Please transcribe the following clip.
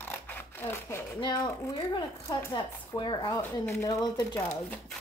Okay, now we're going to cut that square out in the middle of the jug.